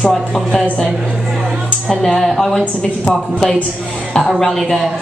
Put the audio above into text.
Strike on Thursday, and I went to Vicky Park and played at a rally there.